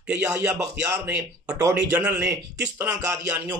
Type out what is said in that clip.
कि याह्या बख्तियार ने, attorney general ने किस तरह कादियानियों।